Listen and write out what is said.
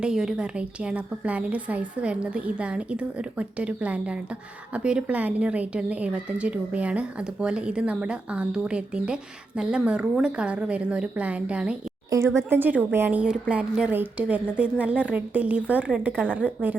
ഈ ഒരു വെറൈറ്റിയാണ്. അപ്പോൾ പ്ലാന്റിന്റെ സൈസ് വരുന്നത് ഇതാണ്. ഇത് ഒരു ഒറ്റൊരു പ്ലാന്റാണ് കേട്ടോ. അപ്പോൾ ഈ ഒരു പ്ലാന്റിന് റേറ്റ് വരുന്നത് 75 രൂപയാണ്. അതുപോലെ ഇത് നമ്മുടെ ആന്തൂറിയത്തിന്റെ നല്ല മെറൂൺ കളർ വരുന്ന ഒരു പ്ലാന്റാണ്. 75 രൂപയാണ് ഈ ഒരു പ്ലാന്റിന്റെ റേറ്റ് വരുന്നത്. ഇത് നല്ല red liver red colour വരുന്ന.